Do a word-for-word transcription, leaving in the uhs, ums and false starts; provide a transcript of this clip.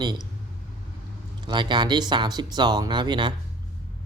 นี่ รายการที่ สามสิบสอง นะพี่นะ